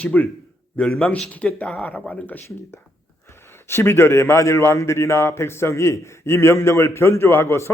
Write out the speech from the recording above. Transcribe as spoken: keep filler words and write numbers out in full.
집을 멸망시키겠다라고 하는 것입니다. 십이 절에 만일 왕들이나 백성이 이 명령을 변조하고.